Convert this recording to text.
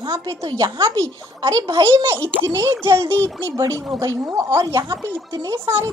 यहाँ पे तो यहाँ भी, अरे भाई मैं इतने जल्दी इतनी बड़ी हो गई हूँ और यहाँ पे इतने सारे।